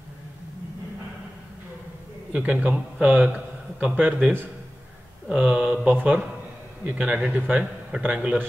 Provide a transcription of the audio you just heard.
You can compare this buffer. You can identify a triangular.